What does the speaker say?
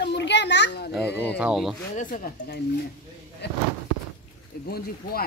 মুরগি না? ও থাও না। গঞ্জি।